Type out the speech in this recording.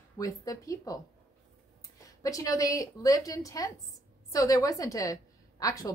with the people. But you know, they lived in tents, so there wasn't a actual